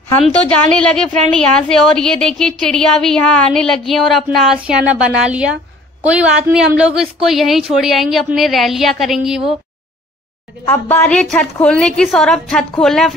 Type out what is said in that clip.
हम तो जाने लगे फ्रेंड यहाँ से। और ये देखिए चिड़िया भी यहाँ आने लगी है और अपना आशियाना बना लिया। कोई बात नहीं, हम लोग इसको यहीं छोड़ आएंगे, अपने रैलियां करेंगी वो। अब बारी छत खोलने की, सौरभ छत खोलना है।